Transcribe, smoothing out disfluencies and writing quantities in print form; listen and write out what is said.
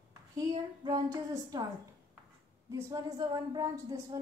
Here branches start. This one is the one branch, this one